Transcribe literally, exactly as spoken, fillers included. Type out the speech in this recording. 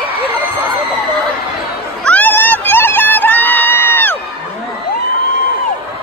I love you, Yano!